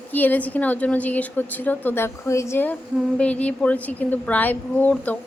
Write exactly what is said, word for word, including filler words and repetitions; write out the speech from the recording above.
কি এনেছি কিনা ওর জন্য জিজ্ঞেস করছিল। তো দেখো এই যে বেরিয়ে পড়েছি কিন্তু প্রায় ভোর তো।